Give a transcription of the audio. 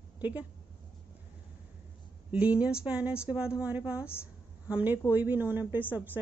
ठीक है, linear span है। इसके बाद हमारे पास हमने कोई भी non empty subset.